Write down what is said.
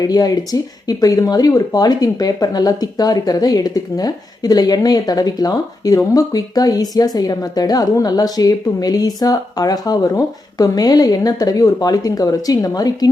Ready ஆயிடுச்சு. இப்போ இது மாதிரி ஒரு பாலித்தீன் பேப்பர் நல்லா திக்காக இருக்கிறத எடுத்துக்குங்க. இதில் எண்ணெயை தடவிக்கலாம். இது ரொம்ப குயிக்காக ஈஸியாக செய்கிற மெத்தடு. அதுவும் நல்லா ஷேப்பு மெலிசாக அழகாக வரும். இப்போ மேலே எண்ணெய் தடவி ஒரு பாலித்தீன் கவர் வச்சு இந்த மாதிரி.